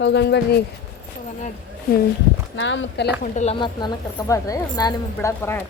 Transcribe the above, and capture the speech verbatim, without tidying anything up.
ಹೋಗೋಣ ಬರ್ರಿ. ಹ್ಞೂ. ನಾ ಮತ್ತೆ ಕಲಿಯಕ್ಕೆ ಹೊಂಟಿಲ್ಲ, ಮತ್ತು ನನಗೆ ಕರ್ಕೊಬ್ಯಾಡ್ರಿ, ನಾ ನಿಮಗೆ ಬಿಡಕ್ಕೆ ಬರ.